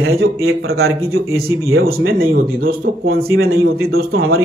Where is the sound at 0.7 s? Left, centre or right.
Right.